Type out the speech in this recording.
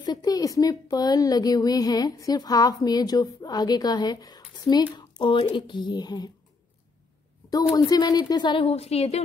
सकते हैं इसमें पर्ल लगे हुए हैं, सिर्फ हाफ में जो आगे का है उसमें, और एक ये है। तो उनसे मैंने इतने सारे हुप्स लिए थे।